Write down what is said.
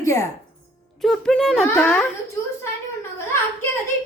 చెప్పినానత్త. నువ్వు చూస్తానే ఉన్నావు కదా, అక్కే కదా.